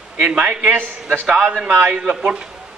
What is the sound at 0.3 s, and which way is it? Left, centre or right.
A man's voice, centre.